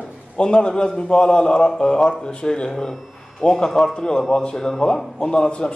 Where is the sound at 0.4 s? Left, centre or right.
Left.